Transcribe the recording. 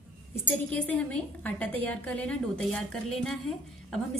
इस तरीके से हमें आटा तैयार कर लेना, डो तैयार कर लेना है। अब हम